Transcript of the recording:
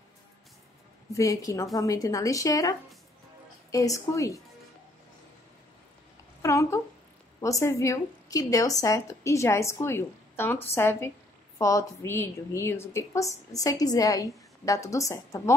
Vem aqui novamente na lixeira, excluir. Pronto, você viu que deu certo e já excluiu. Tanto serve foto, vídeo, reels, o que você quiser aí, dá tudo certo, tá bom?